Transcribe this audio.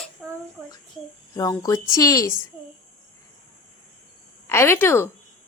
রং করছিস? আয় বেটু।